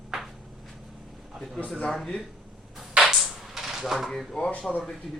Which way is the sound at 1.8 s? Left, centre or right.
Centre.